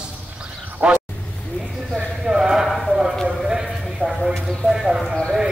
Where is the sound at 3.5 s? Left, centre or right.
Centre.